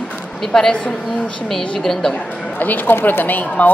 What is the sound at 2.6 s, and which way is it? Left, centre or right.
Speech, left.